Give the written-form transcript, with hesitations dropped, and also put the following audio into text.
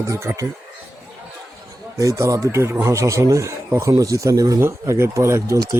কাটে। এই তারাপীঠের মহাশ্মশানে কখনো চিতা নেবে না, একের পর এক জ্বলতে।